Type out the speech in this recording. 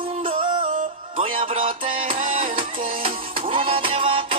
Voy a protegerte, juro nadie va a